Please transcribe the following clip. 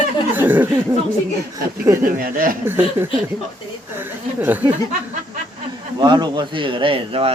ส่งสิ ส่งสิเด้อแม่เด้อ บ่ ลูกบ่ซื้อก็ได้ แต่ว่